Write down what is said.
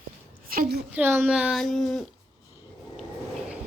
그러면.